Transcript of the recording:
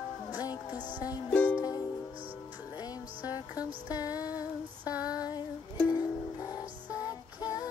Make the same mistakes, blame circumstance. I'm in their second.